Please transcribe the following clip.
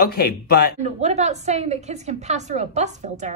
Okay, but— And what about saying that kids can pass through a bus filter?